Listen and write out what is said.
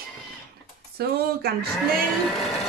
So, ganz schnell.